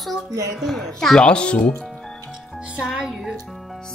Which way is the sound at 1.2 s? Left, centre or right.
Left.